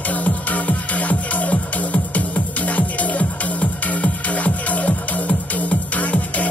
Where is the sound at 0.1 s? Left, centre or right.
Left.